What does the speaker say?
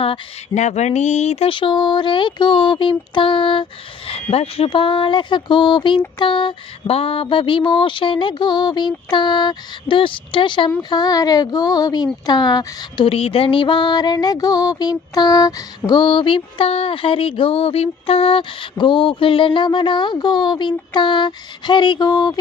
நவநீத சோர கோவிந்தா, பக்ஷுபாலக கோவிந்தா, பாப விமோசன கோவிந்தா, துஷ்ட சம்ஹார கோவிந்தா, துரித நிவாரண கோவிந்தா, கோவிந்தா ஹரி கோவிந்தா, கோகுல நமனா கோவிந்தா, ஹரி.